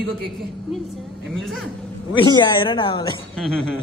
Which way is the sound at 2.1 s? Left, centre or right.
Centre.